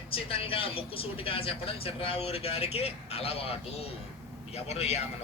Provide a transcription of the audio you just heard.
ఖచ్చితంగా ముక్కుసూటిగా చెప్పడం చిర్రావూరి గారికి అలవాటు. ఎవరు ఏమను.